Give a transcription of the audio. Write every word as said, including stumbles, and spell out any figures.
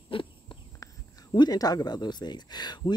We didn't talk about those things. We